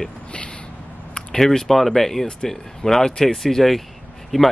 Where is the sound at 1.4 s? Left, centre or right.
Centre.